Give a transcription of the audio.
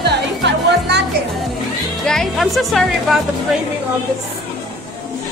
If I was not there. Guys, I'm so sorry about the framing of this.